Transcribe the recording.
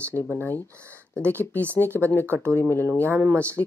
मछली बनाई। तो देखिए पीसने के बाद मैं कटोरी में ले लूँगी। यहाँ मैं मछली।